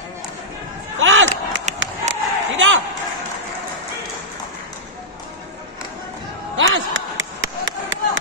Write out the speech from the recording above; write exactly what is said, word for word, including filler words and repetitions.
Pas. Tidak. Pas.